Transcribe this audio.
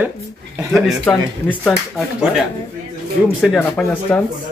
Huyu ni stunt actor. Huyu msee anafanya stunts.